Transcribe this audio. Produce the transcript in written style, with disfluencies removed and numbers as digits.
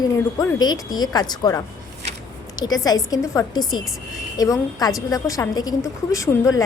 গ্রিনের উপর রেড দিয়ে কাজ করা। এটা সাইজ কিন্তু 46 এবং কাজগুলো দেখো সামনে থেকে কিন্তু খুবই সুন্দর।